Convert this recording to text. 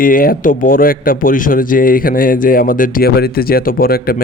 এত বড় একটা পরিসরে যে এখানে যে আমাদের দিয়াবাড়িতে যে এত বড় একটা।